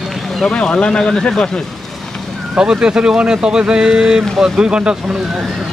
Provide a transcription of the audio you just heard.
तपाईँ हल्ला नगर्नुहोस् है, बस्नुहोस्। तपाईँ त्यसरी हो भने तपाईँ चाहिँ 2 घन्टासम्म।